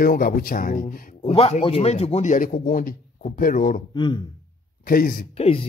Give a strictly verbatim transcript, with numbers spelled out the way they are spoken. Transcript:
Nga bukyali, kuba okimanyi nti gundi yali ku gundi ku payroll. Mm. Keizi. Keizi.